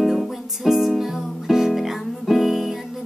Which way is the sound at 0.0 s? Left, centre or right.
Centre.